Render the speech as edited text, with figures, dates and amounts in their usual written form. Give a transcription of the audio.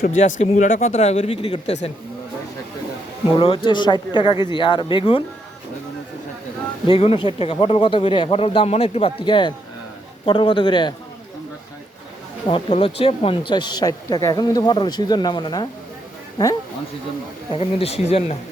সবজি আজকে মূলাটা কত টাকা করে বিক্রি করতেছেন? মূলো হচ্ছে 60 টাকা কেজি। আর বেগুন? বেগুনও 60 টাকা। পটল কত করে? পটল দাম মানে একটু বাড়তি কেন? পটল কত করে? পটল হচ্ছে 50-60 টাকা। এখন কিন্তু পটল সিজন না মনে না? হ্যাঁ, এখন কিন্তু সিজন না।